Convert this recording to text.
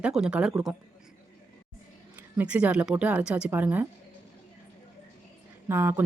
கொஞ்சம் கலர் கொடுக்கும். மிக்ஸி ஜாரில் போட்டு அரைச்சாச்சு பாருங்கள். நான் கொஞ்சம்.